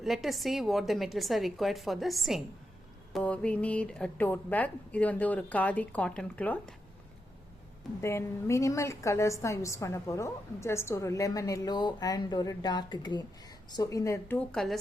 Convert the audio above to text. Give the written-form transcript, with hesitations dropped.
Let us see what the materials are required for the same. So we need a tote bag. இது வந்து ஒரு khadi cotton cloth. Then minimal colours தான் use பண்ண போகிறோம். Just ஒரு lemon yellow and ஒரு dark green. So இந்த two colours.